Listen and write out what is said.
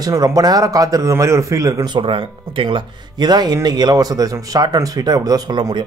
ரொம்ப நேரம் காத்திருக்கிற மாதிரி ஒரு ஃபீல் இருக்குன்னு சொல்கிறாங்க. ஓகேங்களா? இதான் இன்னைக்கு இலவச தரிசனம். ஷார்ட் அண்ட் ஸ்வீட்டாக இப்படி தான் சொல்ல முடியும்.